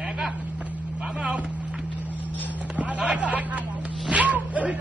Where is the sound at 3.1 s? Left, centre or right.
Right.